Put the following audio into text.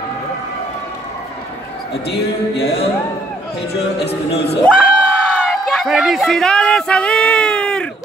Adir Yael Pedro Espinosa. ¡Felicidades, Adir!